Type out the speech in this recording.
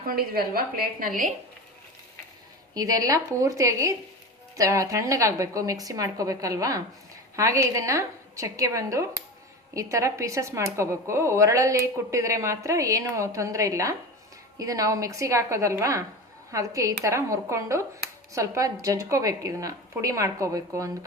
ಹಾಕೊಂಡಿದ್ವಿ ಅಲ್ವಾ ಪ್ಲೇಟ್ನಲ್ಲಿ, ಇದೆಲ್ಲ ಪೂರ್ತಿಯಾಗಿ ತಣ್ಣಗಾಗಬೇಕು, ಮಿಕ್ಸಿ ಮಾಡ್ಕೋಬೇಕಲ್ವಾ. ಹಾಗೆ ಇದನ್ನು ಚಕ್ಕೆ ಬಂದು ಈ ಥರ ಪೀಸಸ್ ಮಾಡ್ಕೋಬೇಕು. ಒರಳಲ್ಲಿ ಕುಟ್ಟಿದ್ರೆ ಮಾತ್ರ ಏನೂ ತೊಂದರೆ ಇಲ್ಲ. ಇದು ನಾವು ಮಿಕ್ಸಿಗೆ ಹಾಕೋದಲ್ವಾ, ಅದಕ್ಕೆ ಈ ಥರ ಮುರ್ಕೊಂಡು ಸ್ವಲ್ಪ ಜಜ್ಕೋಬೇಕು, ಇದನ್ನು ಪುಡಿ ಮಾಡ್ಕೋಬೇಕು ಒಂದು.